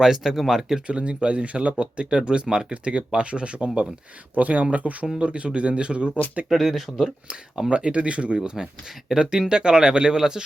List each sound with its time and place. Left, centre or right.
0.0 s speech: centre
0.9 s speech: right
5.0 s speech: right
6.5 s speech: centre
7.7 s speech: right
8.4 s speech: centre